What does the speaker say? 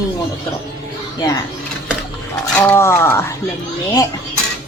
Ingon otro. Yan. Oh, lami.